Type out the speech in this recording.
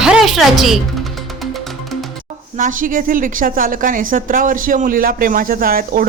महाराष्ट्राची. नाशिक येथील रिक्षा चालकाने 17 वर्षीय मुलीला प्रेमाच्या जाळ्यात ओढत.